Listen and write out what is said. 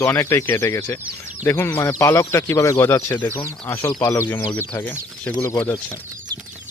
অনেকটাই কেটে গেছে। দেখুন মানে পালকটা কিভাবে গজাচ্ছে, দেখুন আসল পালক যে মুরগির থাকে সেগুলো গজাচ্ছে।